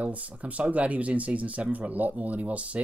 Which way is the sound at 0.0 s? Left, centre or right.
Right.